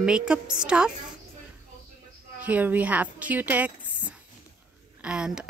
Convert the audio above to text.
Makeup stuff. Here we have Cutex and